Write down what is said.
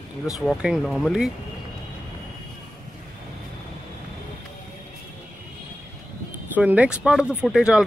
I'm just walking normally. So in next part of the footage, I'll